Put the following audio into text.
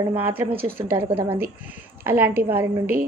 మాత్రమే చూస్తుంటారు కొంతమంది. అలాంటి వారి నుండి.